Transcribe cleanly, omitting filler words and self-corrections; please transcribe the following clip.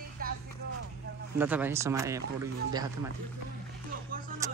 ल त भाइ, समाए फोटो देखा त माथि।